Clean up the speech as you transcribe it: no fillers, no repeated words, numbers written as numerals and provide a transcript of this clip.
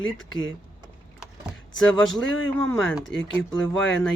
Клітки. Це важливий момент, який впливає на.